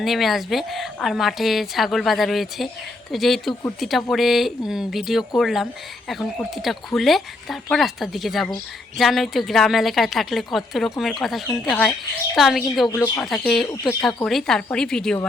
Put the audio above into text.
নেমে আসবে। আর মাঠে ছাগল বাঁধা রয়েছে। তো যেহেতু কুর্তিটা পরে ভিডিও করলাম, এখন কুর্তিটা খুলে তারপর রাস্তার দিকে যাব। জানোই তো গ্রাম এলাকায় থাকলে কত রকমের কথা শুনতে হয়, তো আমি কিন্তু ওগুলো কথাকে উপেক্ষা করেই তারপরেই ভিডিও।